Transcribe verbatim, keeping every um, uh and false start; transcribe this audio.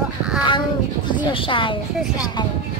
Ang social. Social.